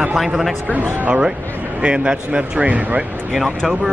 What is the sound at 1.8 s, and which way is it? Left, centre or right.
A man's voice, centre.